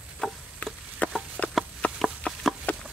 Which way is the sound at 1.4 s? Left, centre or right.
Centre.